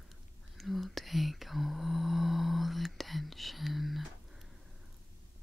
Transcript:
And we'll take all the tension.